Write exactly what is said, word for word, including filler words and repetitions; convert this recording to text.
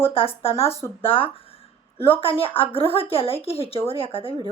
होत असताना सुद्धा लोकांनी आग्रह केलाय की ह्याच्यावर एखादा व्हिडिओ.